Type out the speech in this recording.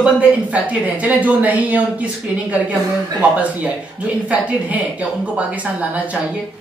बंदे इन्फेक्टेड हैं, चले जो नहीं है उनकी स्क्रीनिंग करके हमने उनको वापस लिया है, जो इन्फेक्टेड हैं क्या उनको पाकिस्तान लाना चाहिए?